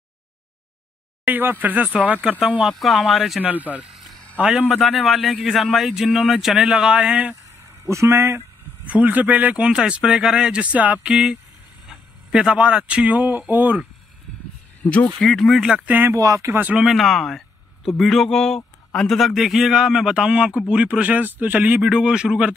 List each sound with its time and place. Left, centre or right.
1.2 s speech: right
2.6 s a man's voice: centre
3.3 s a man's voice: right
4.7 s a man's voice: centre
7.6 s speech: right
8.8 s speech: right
11.1 s a man's voice: centre; by 13.7 s right
14.8 s speech: left
15.1 s speech: centre
15.6 s speech: centre
16.2 s speech: right
16.7 s a man's voice: centre